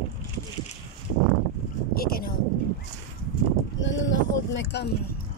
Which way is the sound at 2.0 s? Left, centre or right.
Left.